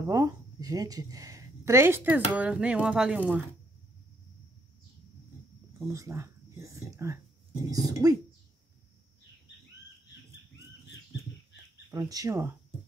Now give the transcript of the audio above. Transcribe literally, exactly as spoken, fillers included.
Bom? Gente, três tesouras, nenhuma vale uma. Vamos lá. Ah, isso. Ui! Prontinho, ó.